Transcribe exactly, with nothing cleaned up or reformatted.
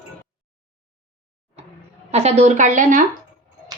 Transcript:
असा दोर काढला ना.